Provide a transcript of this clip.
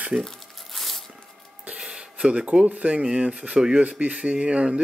See. So the cool thing is, so USB-C here on